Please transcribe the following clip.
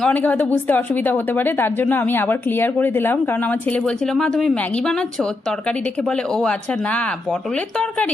অনেকে হয়তো বুঝতে অসুবিধা হতে পারে, তার জন্য আমি আবার ক্লিয়ার করে দিলাম। কারণ আমার ছেলে বলছিল মা তুমি ম্যাগি বানাচ্ছ, তরকারি দেখে বলে ও আচ্ছা না পটলের তরকারি।